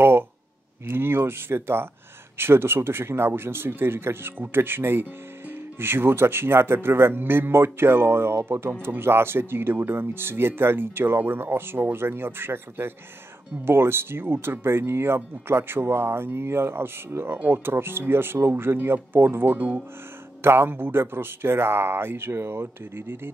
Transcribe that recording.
Jiného světa. Čili to jsou ty všechny náboženství, které říkají, že skutečný život začíná teprve mimo tělo, jo? Potom v tom zásvětí, kde budeme mít světelné tělo a budeme osvobození od všech těch bolestí, utrpení a utlačování a otroctví a sloužení a podvodů. Tam bude prostě ráj, že jo.